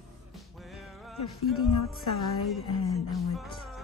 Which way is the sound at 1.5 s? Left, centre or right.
Left.